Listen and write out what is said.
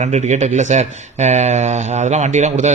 Friend கேட்ட, இல்லை sir அதெல்லாம் வண்டியெல்லாம் கொடுத்தா.